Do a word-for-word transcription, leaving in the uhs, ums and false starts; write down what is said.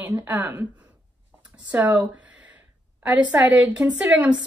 Um, so I decided, considering I'm